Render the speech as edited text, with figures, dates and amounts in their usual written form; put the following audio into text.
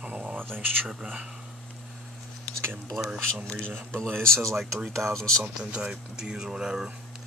I don't know why my thing's tripping. It's getting blurry for some reason. But look, it says like 3,000 something type views or whatever.